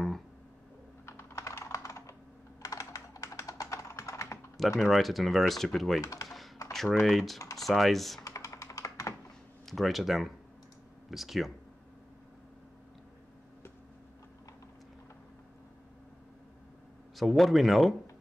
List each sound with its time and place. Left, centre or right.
1.0 s computer keyboard: left
4.7 s speech: centre
5.9 s speech: left
6.2 s typing: centre
6.7 s speech: centre
8.2 s computer keyboard: left
9.7 s speech: centre
17.2 s speech: centre